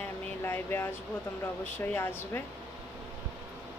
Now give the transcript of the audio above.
আমি লাইভে আসবো, তোমরা অবশ্যই আসবে।